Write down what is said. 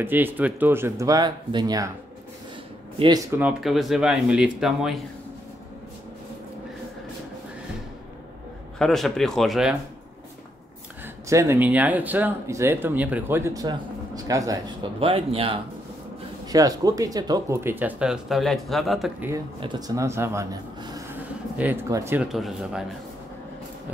Действует тоже 2 дня. Есть кнопка «Вызываем лифт домой». Хорошая прихожая. Цены меняются, из-за этого мне приходится сказать, что 2 дня. Сейчас купите, то купите. Оставляйте задаток, и эта цена за вами. И эта квартира тоже за вами.